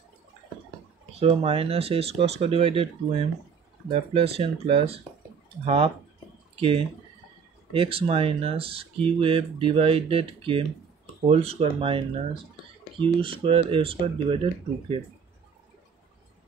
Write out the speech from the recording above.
So minus h cross square divided 2m Laplacian plus half k x minus q f divided k whole square minus q square f square divided 2k.